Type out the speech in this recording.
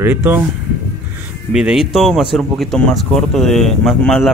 Videíto va a ser un poquito más corto, más largo.